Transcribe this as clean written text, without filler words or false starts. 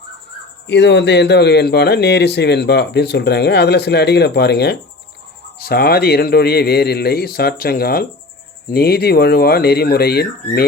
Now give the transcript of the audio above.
இது வந்து எந்த வகை வெண்பானா நேரிசை வெண்பா அப்படின்னு சொல்கிறாங்க. அதில் சில அடிகளை பாருங்கள். சாதி இரண்டொழிய வேறில்லை சாற்றங்கால் நீதி வழுவா நெறிமுறையின்.